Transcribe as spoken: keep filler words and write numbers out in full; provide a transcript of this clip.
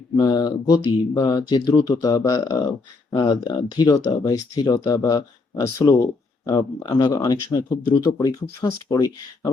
গতি বা যে দ্রুততা বা ধীরতা বা স্থিরতা বা স্লো, আমরা অনেক সময় খুব দ্রুত পড়ি, খুব ফাস্ট পড়ি। আবার।